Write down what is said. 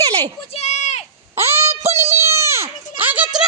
केलंय? पूर्णिमा, अगं तुला.